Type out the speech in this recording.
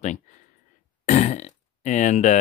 And